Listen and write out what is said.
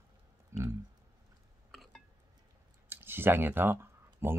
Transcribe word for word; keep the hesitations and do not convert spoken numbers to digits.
음. 시장에서 먹는.